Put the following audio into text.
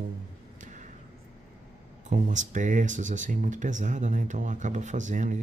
Com umas peças assim muito pesadas, né? Então acaba fazendo.